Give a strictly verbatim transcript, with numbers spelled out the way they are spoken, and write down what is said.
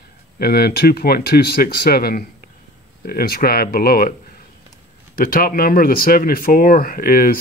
And then two point two six seven inscribed below it. The top number, the seventy-four, is